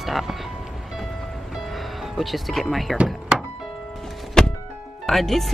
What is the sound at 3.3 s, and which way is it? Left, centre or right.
Music, right.